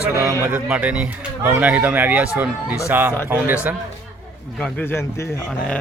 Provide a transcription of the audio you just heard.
તમે મદદ માટેની ભાવનાથી તમે આવ્યા છો દિશા ફાઉન્ડેશન. ગાંધી જયંતિ અને.